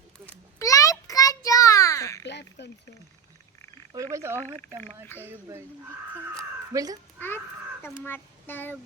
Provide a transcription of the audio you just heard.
Subscribe કરજો. Subscribe કરજો. ઓલું બોલ તો, ઓહ ટમાટર બોલ, બોલ તો. આ ટમાટર.